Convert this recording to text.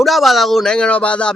ဗုဒ္ဓဘာသာကို နိုင်ငံတော်ဘာသာ